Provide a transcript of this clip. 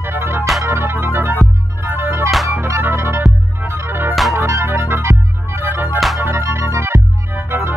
(no speech)